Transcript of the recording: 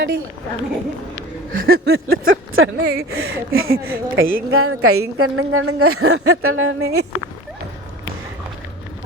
അടി. നല്ല തൊട്ടാണ്. കൈയും കണ്ണും കണ്ണും കാണാത്തതാണ്.